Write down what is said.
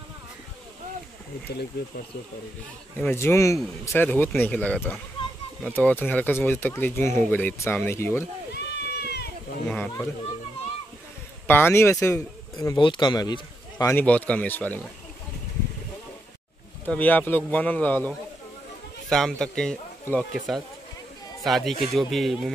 एमे जूम शायद होत नहीं लगा था, मतलब और हल्का सा मुझे तक ले जूम हो गई सामने की ओर। वहाँ पर पानी वैसे बहुत कम है, अभी पानी बहुत कम है इस बारे में। तभी आप लोग बनल रह लो शाम तक के ब्लॉग के साथ, शादी के जो भी।